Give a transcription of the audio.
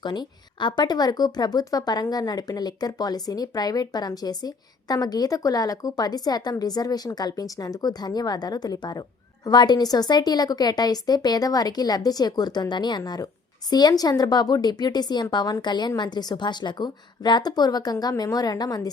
అప్పటి వరకు ప్రభుత్వ పరంగా నడిపిన లిక్కర్ పాలసీని ప్రైవేట్ పరం చేసి తమ గీత కులాలకు 10% రిజర్వేషన్ కల్పించినందుకు ధన్యవాదాలు తెలిపారు. వాటిని సొసైటీలకు కేటాయిస్తే పేదవారికి లబ్ధి చేకూరుతుందని అన్నారు. CM Chandrababu, deputy CM Pawan Kalyan, మంత్రి సుభాష్లకు వ్రాతపూర్వకంగా మెమోరాండం అందిస్తారు.